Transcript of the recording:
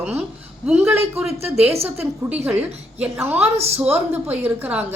உங்களை குறித்து தேசத்தின் குடிகள் எல்லாரும் சோர்ந்து போய் இருக்கிறாங்க.